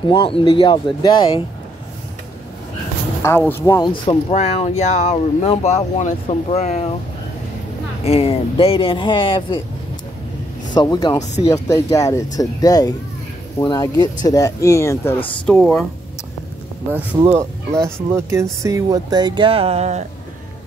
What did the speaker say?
Wanting the other day, I was wanting some brown, y'all. Remember, I wanted some brown and they didn't have it. So we're going to see if they got it today when I get to that end of the store. Let's look and see what they got.